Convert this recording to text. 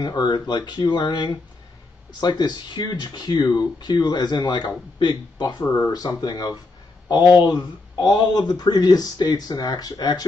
Or like Q learning. It's like this huge queue as in like a big buffer or something of all of the previous states and action.